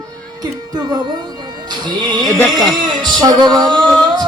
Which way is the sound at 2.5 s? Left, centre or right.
Centre.